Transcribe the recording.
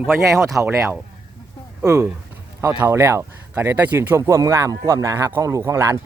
พ่อใหญ่เฮาเฒ่าแล้ว เออเฮาเฒ่าแล้วก็ได้แต่ชื่นชมความงามความน่าฮักของลูกของหลาน